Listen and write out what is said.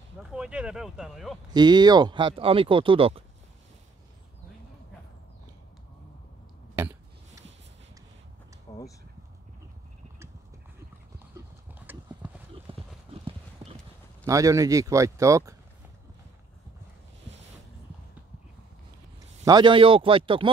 De akkor gyere be utána, jó? Jó, hát amikor tudok. Az. Nagyon ügyik vagytok. Nagyon jók vagytok.